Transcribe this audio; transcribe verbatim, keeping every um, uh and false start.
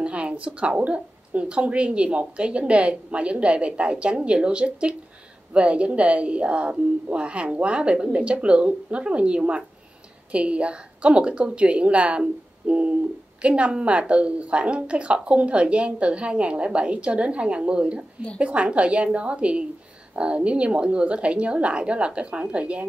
Hàng xuất khẩu đó không riêng gì một cái vấn đề mà vấn đề về tài chính, về logistics, về vấn đề uh, hàng hóa, về vấn đề chất lượng, nó rất là nhiều mặt. Thì uh, có một cái câu chuyện là um, cái năm mà từ khoảng cái khung thời gian từ hai nghìn lẻ bảy cho đến hai nghìn mười đó, dạ. Cái khoảng thời gian đó thì uh, nếu như mọi người có thể nhớ lại, đó là cái khoảng thời gian.